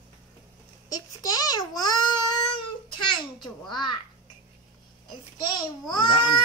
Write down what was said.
It's getting a long time to walk. It's getting long. Well, that one's